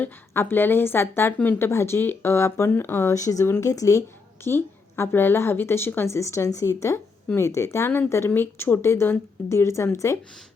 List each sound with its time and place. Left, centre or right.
0.3 s a woman's voice: left
2.6 s a woman's voice: left
3.1 s speech: left
4.4 s a woman's voice: left
6.1 s a woman's voice: left
8.3 s a woman's voice: left